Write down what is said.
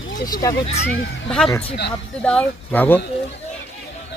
চেষ্টা করছি, ভাবছি, ভাবতে দাও। ভাবো।